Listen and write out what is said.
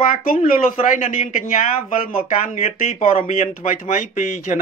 វាគមន៍លោកលោកស្រីអ្នកនាងកញ្ញាវិលមកកាន់នាទីព័ត៌មានថ្មីថ្មីពី